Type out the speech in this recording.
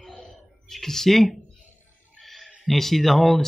As you can see, and you see the hole.